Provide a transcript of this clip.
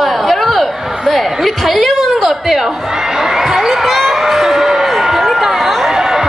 여러분, 네. 우리 달려보는 거 어때요? 달릴까? 달릴까요?